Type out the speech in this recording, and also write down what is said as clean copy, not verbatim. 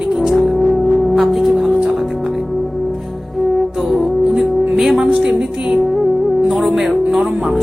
চালান, পাবলিকই ভালো চালাতে পারে। তো উনি মেয়ে মানুষ তো এমনিতেই নরম মানুষ।